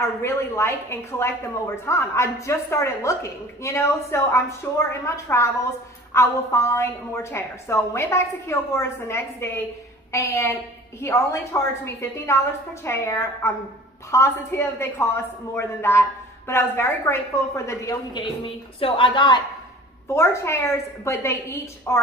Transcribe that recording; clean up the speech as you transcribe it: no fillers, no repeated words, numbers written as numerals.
I really like and collect them over time. I just started looking, you know, so I'm sure in my travels I will find more chairs. So I went back to Kilgore's the next day and he only charged me $15 per chair. I'm positive they cost more than that, but I was very grateful for the deal he gave me. So I got 4 chairs, but they each are